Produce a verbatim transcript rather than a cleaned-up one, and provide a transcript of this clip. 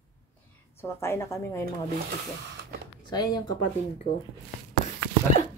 So, kakain na kami ngayon, mga beshi ko. So, ayan yung kapatid ko.